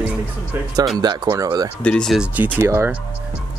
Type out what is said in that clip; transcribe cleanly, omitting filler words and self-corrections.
Start in that corner over there. Dude, is just GTR.